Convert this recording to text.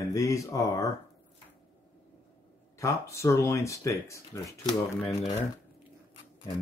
And these are top sirloin steaks. There's two of them in there. And